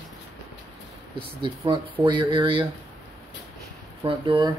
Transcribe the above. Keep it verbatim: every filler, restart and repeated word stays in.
This is the front foyer area, front door.